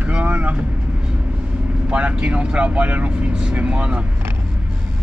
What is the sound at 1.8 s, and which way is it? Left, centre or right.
Speech, right.